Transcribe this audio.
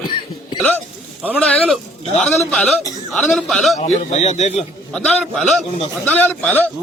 Hello, 13 ఐదు, 600 రూపాయలు, 600 రూపాయలు, 14 రూపాయలు, 14 రూపాయలు.